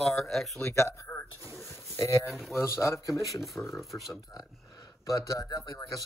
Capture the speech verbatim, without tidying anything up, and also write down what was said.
Car actually got hurt and was out of commission for, for some time. But uh, definitely, like I said,